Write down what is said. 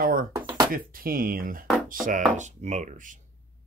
Power 15 size motors.